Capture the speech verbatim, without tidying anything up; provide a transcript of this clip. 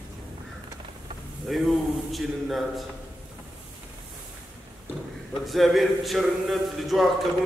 እዩ እቺን እናት በእግዚአብሔር ቸርነት ልጇ ከሞት።